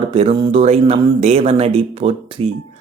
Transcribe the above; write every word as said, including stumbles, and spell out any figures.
பெருந்துறை நம் தேவனடி போற்றி.